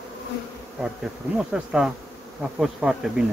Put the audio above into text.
Foarte frumos, ăsta a fost foarte bine.